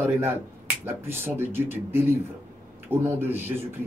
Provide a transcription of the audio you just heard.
Rénal, la puissance de Dieu te délivre. Au nom de Jésus-Christ.